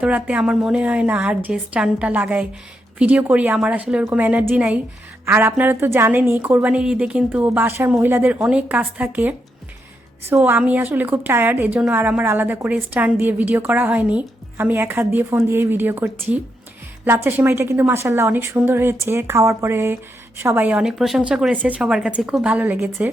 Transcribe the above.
রাতে আমার মনে হয় না আর যে স্ট্যান্ডটা লাগাই ভিডিও করি, আমার আসলে ওরকম এনার্জি নাই। আর আপনারা তো জানেনই কোরবানির ঈদে কিন্তু বাসার মহিলাদের অনেক কাজ থাকে। সো আমি আসলে খুব টায়ার্ড, এর জন্য আর আমার আলাদা করে স্ট্যান্ড দিয়ে ভিডিও করা হয়নি। আমি এক হাত দিয়ে ফোন দিয়েই ভিডিও করছি। লাচ্চা সেমাইটা কিন্তু মাশাআল্লাহ অনেক সুন্দর হয়েছে, খাওয়ার পরে সবাই অনেক প্রশংসা করেছে, সবার কাছে খুব ভালো লেগেছে।